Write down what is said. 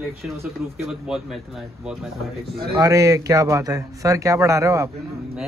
वो सब प्रूफ के बाद बहुत मैथमेटिक्स। अरे क्या बात है सर, क्या पढ़ा रहे हो आप? मैं।